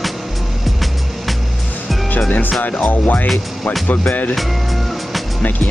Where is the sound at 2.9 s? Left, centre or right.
Left.